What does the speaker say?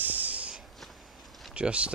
Just